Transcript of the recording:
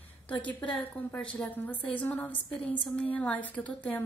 Tô aqui pra compartilhar com vocês uma nova experiência minha life que eu tô tendo.